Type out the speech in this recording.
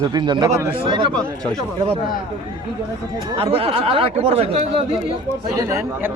তিনজন না কত দিচ্ছে? 600। আর একটা বড় ব্যাগ।